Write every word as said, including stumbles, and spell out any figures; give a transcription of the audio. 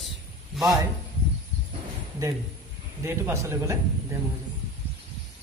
By them. দেটো পাছলৈ গ'লে them হৈ যাব।